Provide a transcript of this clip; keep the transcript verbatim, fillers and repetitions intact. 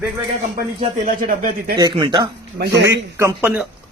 वेगवेगळ्या कंपनीच्या तेलाचे डबे आहेत तिथे. एक मिनिट हा. म्हणजे- तुम्ही कंपनी.